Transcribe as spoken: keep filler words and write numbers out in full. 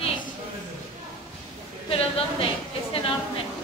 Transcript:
Sí. ¿Pero dónde? Es enorme.